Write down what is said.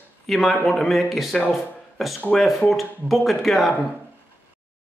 You might want to make yourself a square foot bucket garden.